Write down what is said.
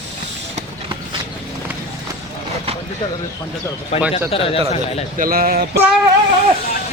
75,000 सांगायला. त्याला.